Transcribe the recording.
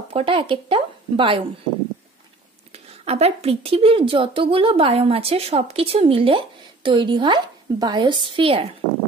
সবকটা এক একটা বায়োম। আবার পৃথিবীর যতগুলো বায়োম আছে সবকিছু মিলে তৈরি হয় বায়োস্ফিয়ার।